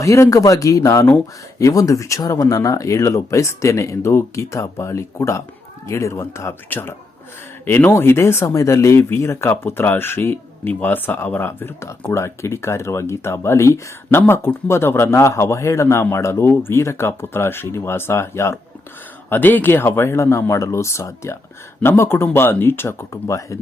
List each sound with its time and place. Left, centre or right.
0.0 s speech: left
19.3 s speech: left